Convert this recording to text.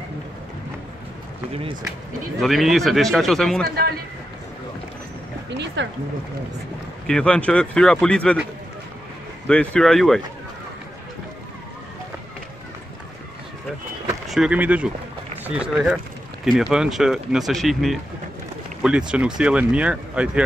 Zoti ministër. Zoti ministër, diçka që ose mundet? Ministër. Keni thënë që fytyra e policëve do jetë fytyra juaj. Kështu ju kemi dëgju. Si ishte edhe herë? Keni thënë që nëse shihni policë që nuk sillen mirë, atëherë.